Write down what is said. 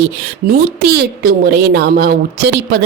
108 முறை நாம் உச்சரிப்பதன்.